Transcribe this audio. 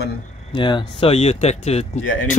Yeah, so you take to